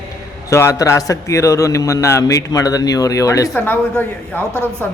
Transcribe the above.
So ಆ ಥರ ಆಸಕ್ತಿ ಇರೋರು ನಿಮ್ಮನ್ನು ಮೀಟ್ ಮಾಡಿದ್ರೆ ನೀವು ಅವ್ರಿಗೆ ಒಳ್ಳೆ ಖಂಡಿತ. ನಾವು ಈಗ ಯಾವ ಥರದ.